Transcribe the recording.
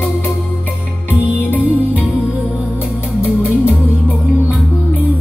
Tiễn đưa bùi ngùi bốn mắt.